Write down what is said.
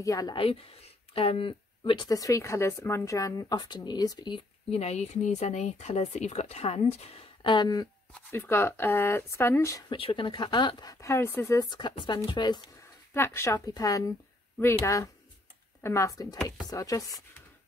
Yellow, which are the three colours that Mondrian often use, but you know, you can use any colours that you've got to hand. We've got a sponge, which we're going to cut up, a pair of scissors to cut the sponge with, black Sharpie pen, ruler and masking tape. So I'll just